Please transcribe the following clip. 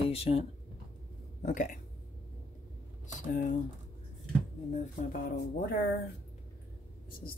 Patient. Okay. So, let me move my bottle of water. This is